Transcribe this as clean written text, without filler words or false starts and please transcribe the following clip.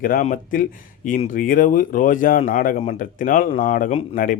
கிராமத்தில் இன்று இரவு ரோஜா நாடக மன்றத்தினால் நாடகம்.